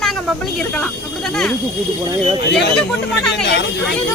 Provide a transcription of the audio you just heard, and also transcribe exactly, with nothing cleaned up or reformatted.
நாங்க பப்ளிக் இருக்கலாம், அப்படிதானே? எதுக்கு கூட்டு போனாங்க? ஏதாவது எதுக்கு கூட்டு போனாங்க? எதுக்கு?